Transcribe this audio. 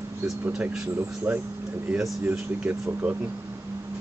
This protection looks like, and ears usually get forgotten.